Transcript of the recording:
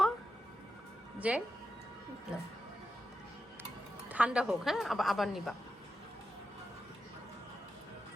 যে না, ঠান্ডা হোক, হ্যাঁ, আবার আবার নিবা।